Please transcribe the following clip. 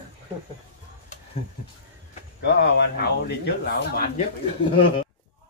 Có ông anh Hậu đi trước là ông mệt nhất.